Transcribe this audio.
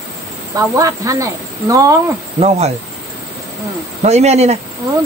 ປະຫວັດຫັ້ນແຫຼະ ນ້ອງ ນ້ອງໃຜ? ນ້ອງອີແມ່ນີ້ນະ.